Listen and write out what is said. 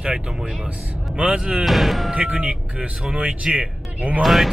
たいと思います。まずテクニックその1、お前。